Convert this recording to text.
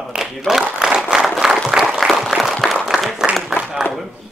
Dla niego. Zespół Michał.